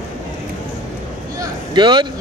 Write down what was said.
Good.